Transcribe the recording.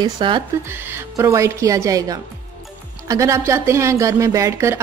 साथ प्रोवाइड किया जाएगा। अगर आप चाहते हैं घर में बैठकर।